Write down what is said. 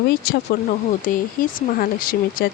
इच्छा पूर्ण होऊ दे हीच महालक्ष्मीच्या.